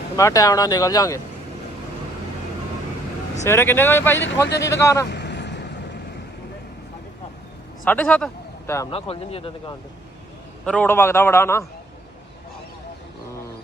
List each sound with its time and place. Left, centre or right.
0.2 s speech: centre
3.4 s speech: centre
4.2 s speech: left
4.7 s speech: centre
5.0 s vehicle: left
7.9 s speech: centre
8.9 s speech: left
10.7 s speech: centre